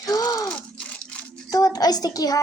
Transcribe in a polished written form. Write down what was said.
Тут ось такі гарні.